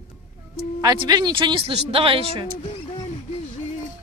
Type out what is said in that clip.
А теперь ничего не слышно. Давай еще. Вдаль бежит.